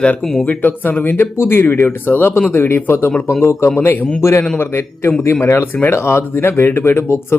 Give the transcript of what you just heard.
എല്ലാവർക്കും movie talks and റിവ്യൂവിന്റെ പുതിയൊരു video സ്വാഗതം. അപ്പോൾ ഇന്നത്തെ വീഡിയോ നമ്മൾ പങ്കുവെക്കാൻ പോകുന്ന എമ്പുരാൻ എന്ന് പറഞ്ഞ ഏറ്റവും പുതിയ മലയാള സിനിമയുടെ ആദ്യ ദിന world wide box.